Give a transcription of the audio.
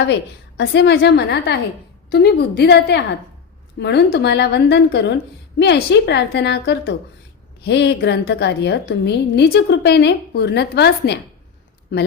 असे माझ्या मनात आहे. तुम्ही बुद्धिदाते आहात, म्हणून तुम्हाला वंदन करून मी अशी प्रार्थना करतो, हे ग्रंथकार्य तुम्ही निज कृपेने पूर्णत्वास न्या. मला.